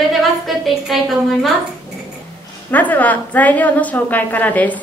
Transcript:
れでは作っていきたいと思います。まずは材料の紹介からです。